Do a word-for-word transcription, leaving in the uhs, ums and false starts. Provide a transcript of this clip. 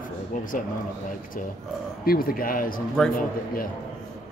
For it? What was that moment like to be with the guys and Grateful. Know that, yeah.